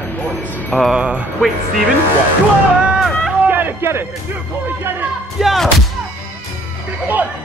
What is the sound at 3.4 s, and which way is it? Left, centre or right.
Music, right.